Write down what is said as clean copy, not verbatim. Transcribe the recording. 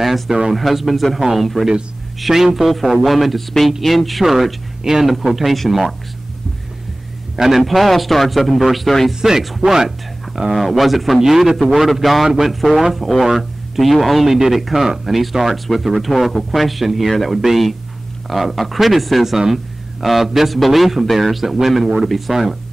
Ask their own husbands at home, for it is shameful for a woman to speak in church, end of quotation marks. And then Paul starts up in verse 36. What? Was it from you that the word of God went forth, or to you only did it come? And he starts with a rhetorical question here that would be a criticism of this belief of theirs that women were to be silent.